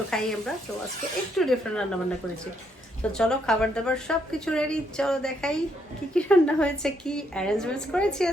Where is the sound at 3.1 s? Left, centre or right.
Centre.